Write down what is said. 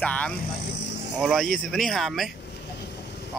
3อ๋อ120อันนี้หามไหม?